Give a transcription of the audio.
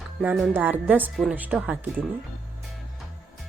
ನಾನೊಂದು ಅರ್ಧ ಸ್ಪೂನಷ್ಟು ಹಾಕಿದ್ದೀನಿ.